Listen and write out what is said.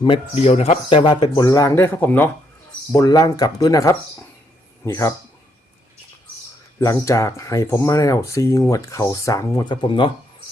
เม็ดเดียวนะครับ แต่ว่าเป็นบนล่างได้ครับผมเนาะ บนล่างกลับด้วยนะครับ นี่ครับ หลังจากให้ผมมาแล้ว4งวดเข่า3งวดครับผมเนาะ